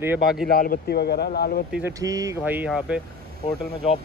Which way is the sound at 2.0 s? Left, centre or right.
Centre.